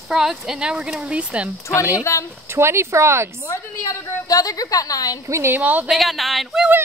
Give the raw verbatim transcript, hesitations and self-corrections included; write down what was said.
Frogs, and now we're gonna release them. twenty of them. twenty frogs. More than the other group. The other group got nine. Can we name all of them? They got nine. Wee wee!